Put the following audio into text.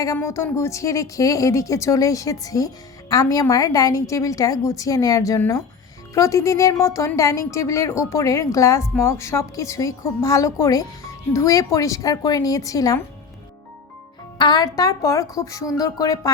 জায়গা মতন গুছিয়ে রেখে এদিকে চলে এসেছি আমি আমার ডাইনিং টেবিলটা গুছিয়ে নেওয়ার জন্য। প্রতিদিনের মতন ডাইনিং টেবিলের উপরের গ্লাস, মগ সব কিছুই খুব ভালো করে ধুয়ে পরিষ্কার করে নিয়েছিলাম। আর তারপর খুব সুন্দর করে।